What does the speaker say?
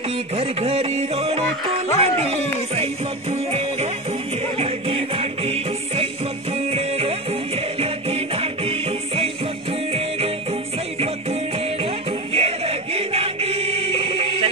घर घर रौनक लांदी। सही पकड़े।